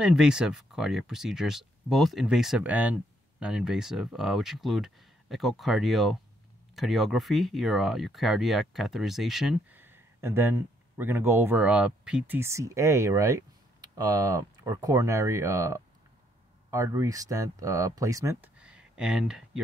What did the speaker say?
Invasive cardiac procedures, both invasive and non-invasive, which include echocardiography, your cardiac catheterization, and then we're gonna go over PTCA, right, or coronary artery stent placement, and